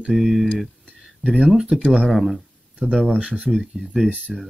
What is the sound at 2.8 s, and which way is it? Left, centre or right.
Speech, right.